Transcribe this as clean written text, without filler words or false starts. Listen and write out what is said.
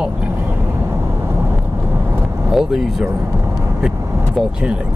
All these are volcanic.